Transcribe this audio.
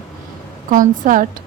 Concert.